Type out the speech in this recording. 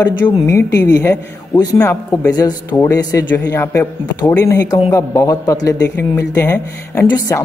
जो Mi TV है उसमें आपको बेजल्स थोड़े से जो है यहाँ पे थोड़े नहीं कहूँगा बहुत पतले देखने को मिलते हैं। एंड जो